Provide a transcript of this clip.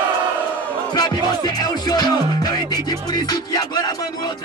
Pra mim você é um chorão. Eu entendi por isso que agora, mano, eu